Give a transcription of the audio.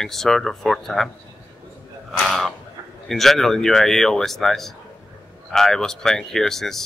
Third or fourth time. In general, in UAE, always nice. I was playing here since